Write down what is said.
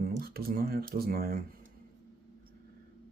Ну, хто знає, хто знає.